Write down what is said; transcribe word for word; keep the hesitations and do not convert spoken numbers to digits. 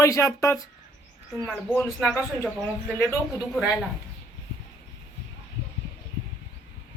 पैसे आत्ताच. तुम्हाला बोलूच नका सुनच्या, मग लय डोकं दुखू राहिला आता.